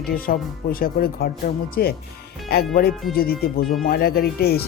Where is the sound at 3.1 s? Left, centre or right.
Left.